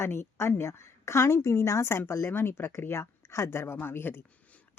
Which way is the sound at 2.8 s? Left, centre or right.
Left.